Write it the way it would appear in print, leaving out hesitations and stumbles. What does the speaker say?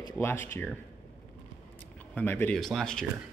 Last year, one of my videos last year.